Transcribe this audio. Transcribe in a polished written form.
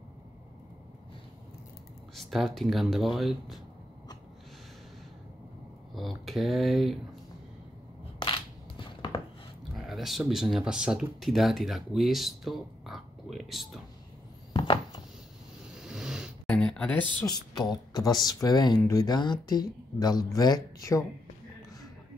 Starting Android. Ok. Adesso bisogna passare tutti i dati da questo a questo. Bene, adesso sto trasferendo i dati dal vecchio.